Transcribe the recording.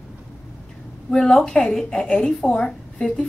We're located at 8454